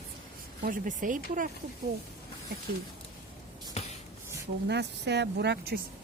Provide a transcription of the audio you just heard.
Може би сей бурак тут був такий. Бо у нас все бурак щось.